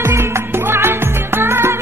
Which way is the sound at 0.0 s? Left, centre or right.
Right.